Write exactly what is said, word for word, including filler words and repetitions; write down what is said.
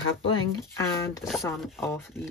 Have bling and some of the